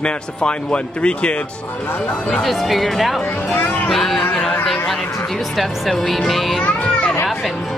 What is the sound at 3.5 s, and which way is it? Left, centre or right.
Speech, left.